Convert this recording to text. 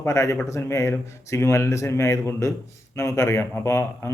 പരാജയപ്പെട്ട സിനിമയായാലും സിബി മലയിലിന്റെ സിനിമ ആയതുകൊണ്ട് നമുക്കറിയാം. അപ്പോൾ.